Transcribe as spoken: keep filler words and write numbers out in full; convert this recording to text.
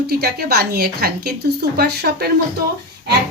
রুটিটাকে বানিয়ে খান, কিন্তু সুপার শপের মতো। এক।